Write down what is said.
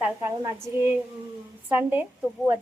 তার কারণ আজকে সানডে, তবুও।